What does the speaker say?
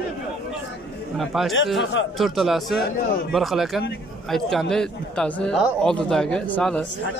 Mana pashti to'rtalasi bir xil ekan, aytgandek bittasi oldidagi sali.